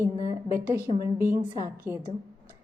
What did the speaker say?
ഇന്ന് better human beings ആക്കിയതും.